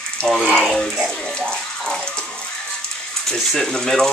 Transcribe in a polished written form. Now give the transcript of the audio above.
All the eggs. They sit in the middle.